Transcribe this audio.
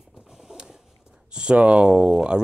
So I